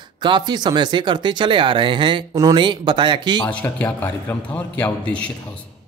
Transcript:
काफी समय से करते चले आ रहे हैं। उन्होंने बताया कि आज का क्या कार्यक्रम था और क्या उद्देश्य था।